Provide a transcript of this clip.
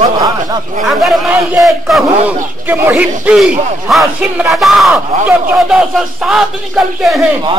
अगर मैं ये कहूं कि मुहिब्बी हाशिम रजा तो 1407 निकलते हैं।